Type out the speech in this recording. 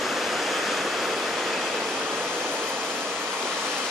(no speech)